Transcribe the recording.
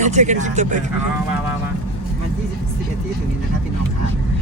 เจอกันคลิปต่อไป เอามามามา วันที่11ที่ถึงนี้นะครับพี่น้องครับ